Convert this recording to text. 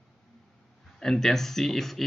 And then see if